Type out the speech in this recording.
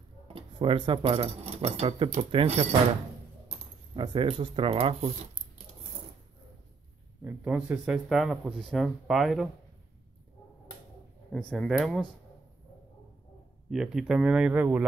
Fuerza para bastante potencia para hacer esos trabajos. Entonces ahí está la posición Pyro. Encendemos. Y aquí también hay regular.